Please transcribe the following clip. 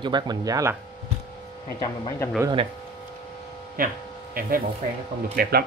Chú bác mình giá là 200 em bán 150 thôi nè nha. Em thấy bộ phen nó không được đẹp lắm.